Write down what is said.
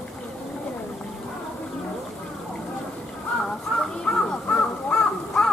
あそこにいるのは子供。